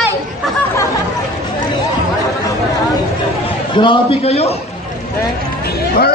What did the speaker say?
Grabe kayo.